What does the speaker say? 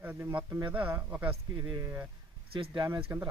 అది మొత్తం మీద ఒక ఇది చేసి డ్యామేజ్ కింద.